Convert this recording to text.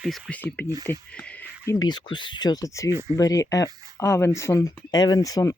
Біскусів підійти. Гібіскус, що зацвів, Бері Авенсон, Евенсон.